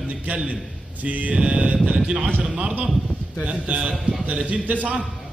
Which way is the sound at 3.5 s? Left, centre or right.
Right.